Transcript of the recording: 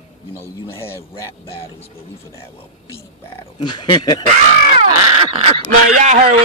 You know, you done had rap battles, but we finna have a beat battle. Man, y'all heard.